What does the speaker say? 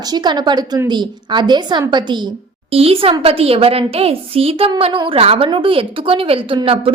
పక్షి కనపడుతుంది. అదే సంపతి. ఈ సంపతి ఎవరంటే సీతమ్మను రావణుడు ఎత్తుకొని వెళ్తున్నప్పుడు.